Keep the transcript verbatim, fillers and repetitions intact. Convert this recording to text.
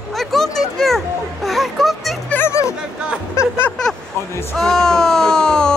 Hij komt niet meer. Hij komt niet meer. Oh nee, Oh.